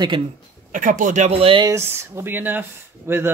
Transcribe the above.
Thinking a couple of double A's will be enough with